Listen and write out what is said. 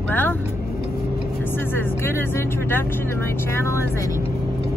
Well, this is as good as introduction to my channel as any.